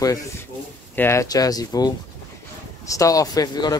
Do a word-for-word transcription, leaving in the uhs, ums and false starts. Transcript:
With, yeah, Jersey ball. Start off with, we've got a